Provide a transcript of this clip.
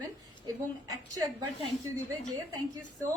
এবং 101 বার thank you দিবে যে thank you so.